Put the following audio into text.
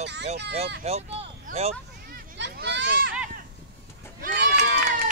Help, help, help, help.